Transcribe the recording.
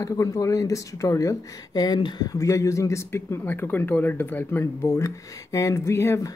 Microcontroller in this tutorial, and we are using this PIC microcontroller development board, and we have